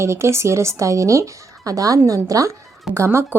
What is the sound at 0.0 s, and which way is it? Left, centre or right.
Speech, right.